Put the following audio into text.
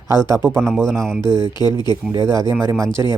அது தப்பு பண்ணும்போது நான் வந்து கேள்வி கேட்க முடியாது. அதே மாதிரி மஞ்சரி.